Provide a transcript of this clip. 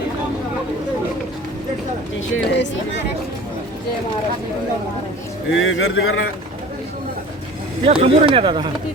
गर्दी करणार. या समोर या दादा.